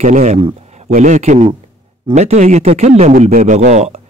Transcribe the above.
كلام، ولكن متى يتكلم الببغاء؟